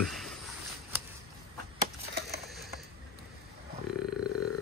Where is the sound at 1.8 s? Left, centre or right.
Right.